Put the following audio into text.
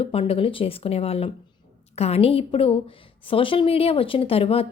పండుగలు చేసుకునేవాళ్ళం. కానీ ఇప్పుడు సోషల్ మీడియా వచ్చిన తరువాత.